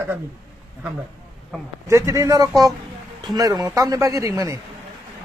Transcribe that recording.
Kami. Hambai. Hambai. Je tini norok kok thumnai rokno tamni bagwi ringmani?